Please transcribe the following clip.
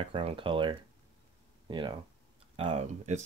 Background color, you know, it's